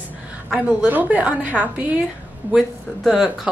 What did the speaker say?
I'm a little bit unhappy with the